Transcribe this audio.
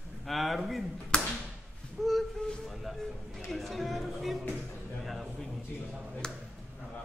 Arvin. Wala. Si Arvin. Si Arvin.